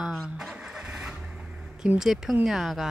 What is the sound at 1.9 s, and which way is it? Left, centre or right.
Speech, centre.